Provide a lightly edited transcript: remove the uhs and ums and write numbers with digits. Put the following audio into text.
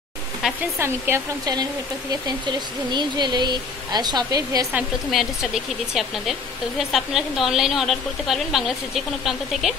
Hi friends, আমি কেয়া from channel থেকে friends চলে এসেছি নিউ জুয়েলারি শপে। ভিউয়ার্স, আমি প্রথমে অ্যাড্রেসটা দেখিয়ে দিচ্ছি আপনাদের। তো ভিউয়ার্স, আপনারা কিন্তু অনলাইনে অর্ডার করতে পারবেন বাংলাদেশের যে কোনো প্রান্ত থেকে।